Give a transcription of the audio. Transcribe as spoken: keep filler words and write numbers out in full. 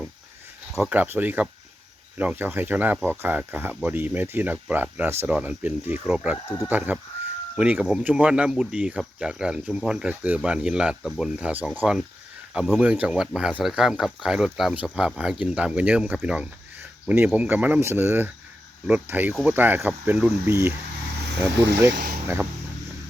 ขอกราบสวัสดีครับ พี่น้องชาวไร่ชาวนาพ่อค้าคหบดีแม่ที่นักปราชญ์ราษฎรอันเป็นที่เคารพรักทุกทุกๆท่านครับ วันนี้กับผมชุมพรน้ำบุญดีครับจากร้านชุมพรแทรกเตอร์บ้านหินลาดตำบลท่าสองคอน อำเภอเมืองจังหวัดมหาสารคามครับขายรถตามสภาพหากินตามกันเยิ่มครับพี่น้อง วันนี้ผมกลับมานำเสนอ รถไถคูโบต้าครับเป็นรุ่น B นะครับรุ่นเล็กนะครับ